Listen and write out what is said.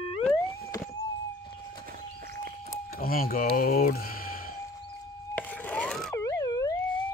Come on, gold.